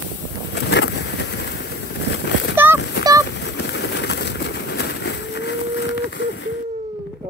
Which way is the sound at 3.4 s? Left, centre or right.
Left.